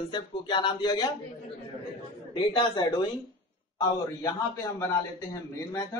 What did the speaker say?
Concept को क्या नाम दिया गया? Data shadowing. और यहां पे हम बना लेते हैं मेन मेथड।